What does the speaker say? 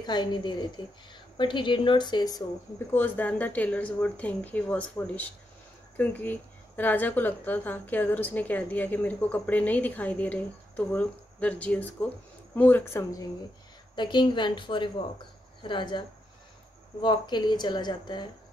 दिखाई नहीं दे रहे थे। But he did not say so because then the tailors would think he was foolish. क्योंकि राजा को लगता था कि अगर उसने कह दिया कि मेरे को कपड़े नहीं दिखाई दे रहे तो वो दर्जी उसको मूर्ख समझेंगे। The king went for a walk. Raja walk के लिए चला जाता है।